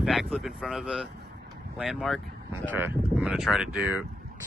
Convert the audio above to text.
Backflip in front of a landmark. Okay, I'm gonna try to do